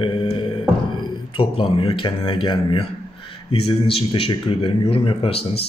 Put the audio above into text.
Toplanmıyor, kendine gelmiyor. İzlediğiniz için teşekkür ederim. Yorum yaparsanız.